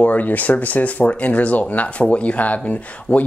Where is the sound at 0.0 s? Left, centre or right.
Left.